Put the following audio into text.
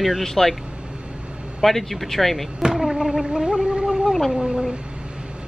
And you're just like, why did you betray me?